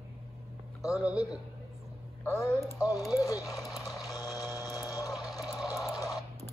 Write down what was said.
Earn a living. Earn a living.